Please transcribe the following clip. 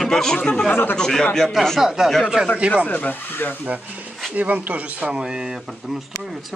Перші, другі. Що я прийшов. Да, звичайно, і вам. Да. І вам те же саме я продемонструю. Це.